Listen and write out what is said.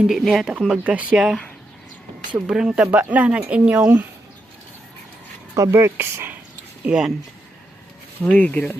Hindi na yata ako magkasya. Sobrang taba na ng inyong kaberks. Yan. Uy, grabe.